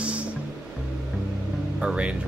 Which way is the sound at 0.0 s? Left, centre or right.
Centre.